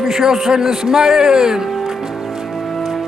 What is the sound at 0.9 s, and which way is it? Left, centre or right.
Speech, right.